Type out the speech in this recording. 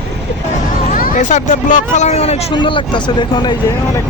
এই সাইডটা ব্লক ফালানি অনেক সুন্দর লাগতেছে, দেখুন এই যে অনেক।